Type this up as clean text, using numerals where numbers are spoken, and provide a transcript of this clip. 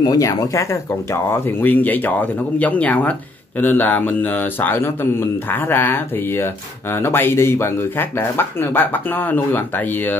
Mỗi nhà mỗi khác á, còn chọ thì nguyên dãy chọ thì nó cũng giống nhau hết, cho nên là mình sợ nó mình thả ra thì nó bay đi và người khác đã bắt nó nuôi mà. Tại vì.